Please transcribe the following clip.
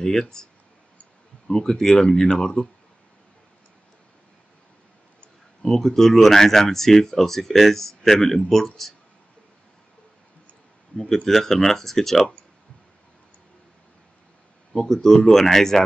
اهيت، ممكن تجيبها من هنا برضو. وممكن تقول له أنا عايز اعمل save أو save as، تعمل import. ممكن تدخل ملف SketchUp. ممكن تقول له أنا عايز.